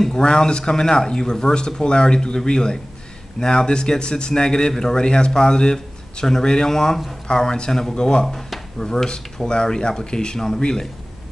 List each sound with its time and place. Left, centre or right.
0.2 s speech: left